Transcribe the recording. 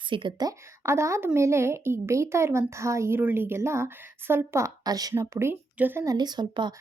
ಸಿಗುತ್ತೆ. ಅದಾದ ಮೇಲೆ ಈಗ ಬೇಯ್ತಾ ಇರುವಂತಹ ಈರುಳ್ಳಿಗೆಲ್ಲ ಸ್ವಲ್ಪ ಅರಿಶಿಣ ಪುಡಿ ಜೊತೆಯಲ್ಲಿ ಸ್ವಲ್ಪ.